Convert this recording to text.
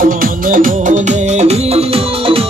कौन बोलेगी?